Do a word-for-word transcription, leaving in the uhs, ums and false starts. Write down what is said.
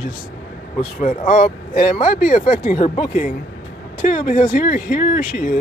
Just was fed up, and it might be affecting her booking too, because here, here she is.